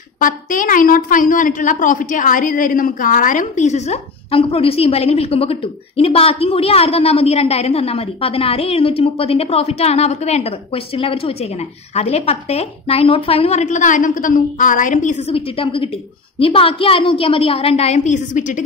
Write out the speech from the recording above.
10,905 എന്ന് പറഞ്ഞിട്ടുള്ള പ്രോഫിറ്റ് ആര് തരും നമുക്ക്? 6000 പീസസ് നമുക്ക് പ്രൊഡ്യൂസ് ചെയ്യുമ്പോൾ അല്ലെങ്കിൽ വിൽക്കുമ്പോൾ കിട്ടും. ഇനി ബാക്കിയും കൂടി ആര് തന്നാൽ മതി? 2000 തന്നാൽ മതി. 16,730-ന്റെ പ്രോഫിറ്റ് ആണ് അവർക്ക് വേണ്ടത്, ക്വസ്റ്റ്യനിൽ അവർ ചോദിച്ചേക്കുന്നത്. അതിലെ 10,905 എന്ന് പറഞ്ഞിട്ടുള്ളത് ആര് നമുക്ക് തന്നു? 6000 പീസസ് വിറ്റിട്ട് നമുക്ക് കിട്ടി. ഇനി ബാക്കി ആര് നോക്കിയാൽ മതി? 2000 പീസസ് വിറ്റിട്ട്.